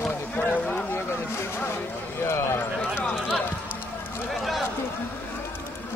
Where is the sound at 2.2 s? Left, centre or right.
Left.